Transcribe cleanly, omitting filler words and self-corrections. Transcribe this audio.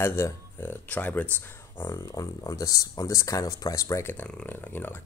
Other tribrids on this kind of price bracket, and you know, like.